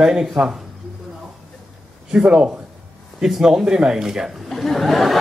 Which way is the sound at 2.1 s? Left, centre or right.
Centre.